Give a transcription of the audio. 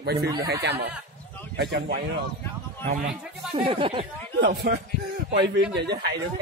Quay phim được 200 rồi. Phải cho anh quay nữa không? Không. Không. Quay phim về cho thầy được.